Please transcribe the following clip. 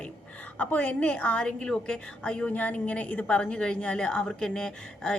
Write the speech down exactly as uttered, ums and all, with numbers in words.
അപ്പോൾ എന്നെ ആരെങ്കിലുമൊക്കെ അയ്യോ ഞാനിങ്ങനെ ഇത് പറഞ്ഞു കഴിഞ്ഞാൽ അവർക്കെന്നെ.